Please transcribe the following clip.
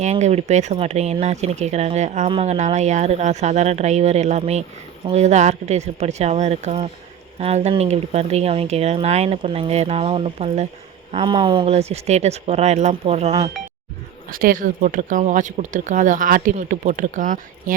ஏங்க இப்படி பேச மாட்டேறீங்க, என்ன ஆச்சுன்னு கேட்குறாங்க. ஆமாங்க, நான்லாம் யார், நான் சாதாரண டிரைவர் எல்லாமே, உங்களுக்கு தான் ஆர்கிடெக்சர் படித்த அவன் இருக்கான், அதனால தான் நீங்கள் இப்படி பண்ணுறீங்க அப்படின்னு கேட்குறாங்க. நான் என்ன பண்ணேங்க, நான்லாம் ஒன்றும் பண்ணல. ஆமாம், அவன் உங்களை வச்சு ஸ்டேட்டஸ் போடுறான், எல்லாம் போடுறான், ஸ்டேட்டஸ் போட்டிருக்கான், வாட்ச் கொடுத்துருக்கான், அதை ஹார்ட்டின் விட்டு போட்டிருக்கான். ஏன்?